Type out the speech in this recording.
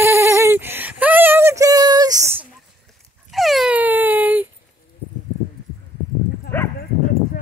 Hey! Hi, oude doos! Hey!